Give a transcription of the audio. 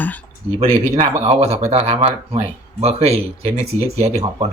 ดีบ่ดีพิจารณาเบิ่งเอาว่าสักไปต่อถามว่าห่วยบ่เคยเห็นจังซี่จักเที่ยที่หอบก่อน